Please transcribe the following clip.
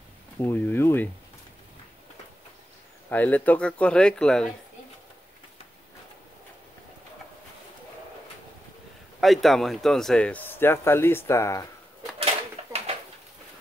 Uy, uy, uy. Ahí le toca correr, Clary. Ahí estamos entonces. Ya está lista.